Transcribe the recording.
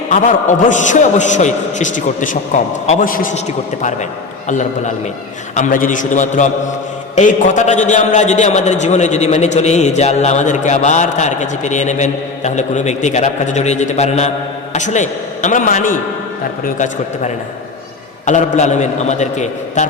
আবার অবশ্যই অবশ্যই সৃষ্টি করতে সক্ষম, অবশ্যই সৃষ্টি করতে পারবেন আল্লাহ রাব্বুল আলামিন। আমরা যদি শুধুমাত্র এই কথাটা যদি আমরা যদি আমাদের জীবনে যদি মেনে চলি যে আল্লাহ আমাদেরকে আবার তার কাছে ফিরিয়ে নেবেন, তাহলে কোনো ব্যক্তি খারাপ কাজে জড়িয়ে যেতে পারে না। আসলে আমরা মানি, তারপরেও কাজ করতে পারে না। আল্লাহ রাব্বুল আলামিন আমাদেরকে তার